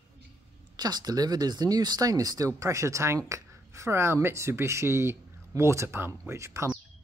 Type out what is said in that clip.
Just delivered is the new stainless steel pressure tank for our Mitsubishi water pump, which pumps.